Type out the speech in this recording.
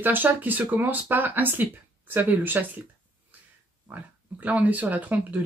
C'est un châle qui se commence par un slip. Vous savez, le châle slip. Voilà. Donc là, on est sur la trompe de